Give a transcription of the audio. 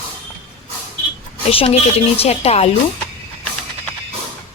এর সঙ্গে কেটে নিয়েছি একটা আলু।